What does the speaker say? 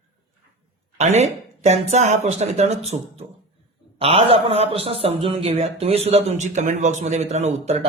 आणि त्यांचा हा प्रश्न मित्रांनो चुकतो. आज आपण हा प्रश्न समजून घेऊया. तुम्ही सुद्धा तुमची कमेंट बॉक्समध्ये मित्रांनो उत्तर.